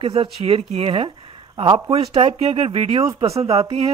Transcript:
के साथ शेयर किए हैं। आपको इस टाइप के अगर वीडियोस पसंद आती हैं।